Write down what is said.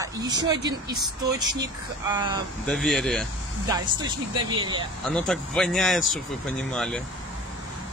Еще один источник доверия. Да, источник доверия. Оно так воняет, чтобы вы понимали.